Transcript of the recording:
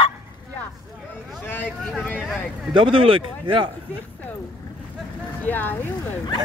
Ja. Geen gezeik, iedereen rijk. Dat bedoel ik, ja. Gezicht zo. Ja, heel leuk.